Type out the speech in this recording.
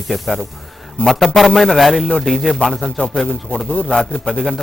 చేశారు. మతపరమైన ర్యాలీల్లో డీజే బాణసంచా ఉపయోగించకూడదు. రాత్రి 10 గంటల.